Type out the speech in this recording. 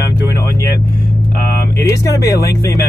I'm doing it on yet. It is going to be a lengthy amount.